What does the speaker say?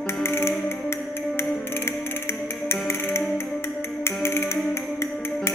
(no speech)